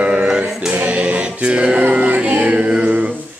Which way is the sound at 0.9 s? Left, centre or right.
Right.